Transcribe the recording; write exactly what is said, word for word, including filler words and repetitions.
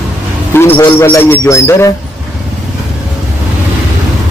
तीन होल वाला ये जॉइंडर है।